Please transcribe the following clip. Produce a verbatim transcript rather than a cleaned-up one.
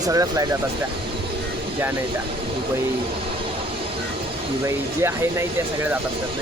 सगळ्या फ्लाईट जात असत्या, ज्या नाही त्या दुबई दुबई जे आहे नाही त्या सगळ्या जात असतात.